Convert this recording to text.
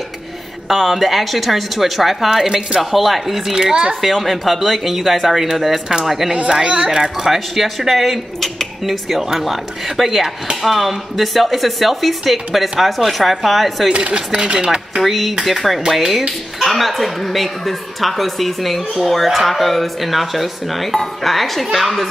That actually turns into a tripod. It makes it a whole lot easier to film in public, and you guys already know that that's kind of like an anxiety that I crushed yesterday. New skill unlocked. But yeah, it's a selfie stick, but it's also a tripod, so it extends in like 3 different ways. I'm about to make this taco seasoning for tacos and nachos tonight. I actually found this